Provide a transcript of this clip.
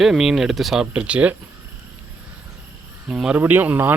மீன் எடுத்து சாப்பிட்டுருச்சு. மறுபடியும் நான்.